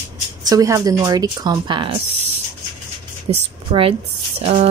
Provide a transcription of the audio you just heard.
So we have the Nordic Compass, the spreads.